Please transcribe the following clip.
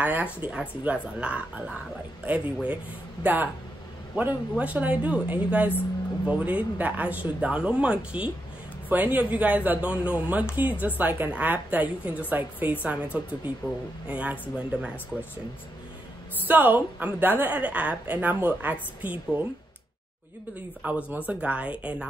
I actually asked you guys a lot, like everywhere, that what should I do? And you guys voted that I should download Monkii. For any of you guys that don't know, Monkii is just like an app that you can just like FaceTime and talk to people and ask random ass questions. So I'm gonna download the app and I'm gonna ask people. You believe I was once a guy and I